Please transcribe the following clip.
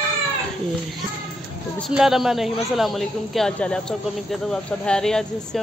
तो बिस्मिल्लाहिर्रहमानिर्रहीम, अस्सलाम वालेकुम, क्या हाल चाल है आप सबको? उम्मीद करता हूँ आप सब खैरियत से।